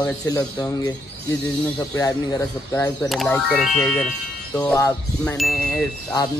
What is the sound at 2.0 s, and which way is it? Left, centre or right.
Speech, centre.